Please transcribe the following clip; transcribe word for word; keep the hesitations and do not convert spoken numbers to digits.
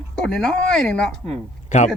ต้นน้อยๆหนึ่งเนาะ ครับ